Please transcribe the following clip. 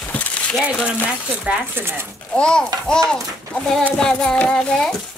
Yeah, you're gonna mash your bassinet.